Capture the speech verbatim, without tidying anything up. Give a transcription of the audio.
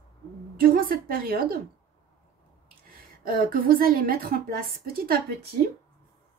Durant cette période, euh, que vous allez mettre en place petit à petit.